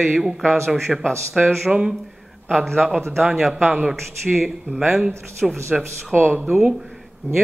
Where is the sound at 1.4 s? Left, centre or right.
Centre.